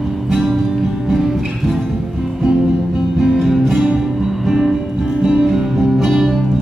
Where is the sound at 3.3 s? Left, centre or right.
Centre.